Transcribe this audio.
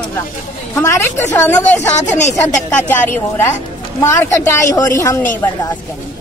हमारे किसानों के साथ हमेशा धक्काचारी हो रहा है, मार कटाई हो रही, हम नहीं बर्दाश्त करेंगे।